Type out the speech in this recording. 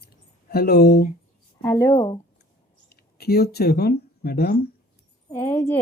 Hello. Hello. কি হচ্ছে এখন ম্যাডাম? এই যে।